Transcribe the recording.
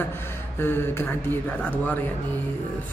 كان عندي بعض الأدوار يعني.